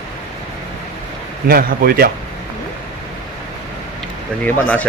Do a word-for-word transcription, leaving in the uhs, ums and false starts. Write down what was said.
你看它不会掉。那你要不要拿起来？